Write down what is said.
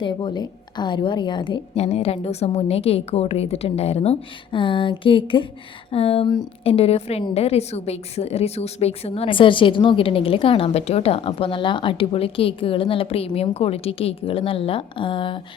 ഇതേപോലെ ആരും അറിയാതെ ഞാൻ 2 ദിവസം മുന്നേ കേക്ക് ഓർഡർ ചെയ്തിട്ടുണ്ടായിരുന്നു. കേക്ക് എന്റെ ഒരു ഫ്രണ്ട് റിസൂസ് ബേക്സ് എന്ന് പറഞ്ഞിട്ട് സെർച്ച് ചെയ്ത് നോക്കിയിട്ടുണ്ടെങ്കിൽ കാണാൻ പറ്റും കേട്ടോ. അപ്പോൾ നല്ല അടിപൊളി കേക്കുകൾ, നല്ല പ്രീമിയം ക്വാളിറ്റി കേക്കുകൾ, നല്ല